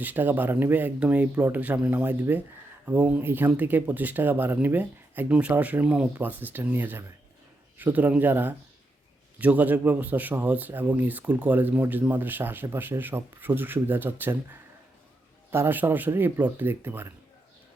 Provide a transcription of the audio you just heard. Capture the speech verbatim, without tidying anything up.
পঁচিশ টাকা ভাড়া নেবে, একদম এই প্লটের সামনে নামাই দিবে এবং এইখান থেকে পঁচিশ টাকা ভাড়া নেবে, একদম সরাসরি মোহাম্মদপুর বাস স্ট্যান্ড নিয়ে যাবে। সুতরাং যারা যোগাযোগ ব্যবস্থা সহজ এবং স্কুল, কলেজ, মসজিদ, মাদ্রাসা আশেপাশে সব সুযোগ সুবিধা চাচ্ছেন, তারা সরাসরি এই প্লটটি দেখতে পারেন।